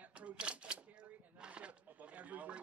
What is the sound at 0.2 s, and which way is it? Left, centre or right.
Single-lens reflex camera, right.